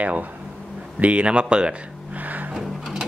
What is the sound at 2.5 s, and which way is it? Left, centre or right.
Sewing machine, centre.